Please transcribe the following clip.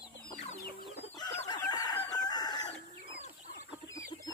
(no speech)